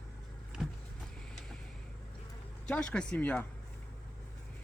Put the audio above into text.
Тяжка сім'я.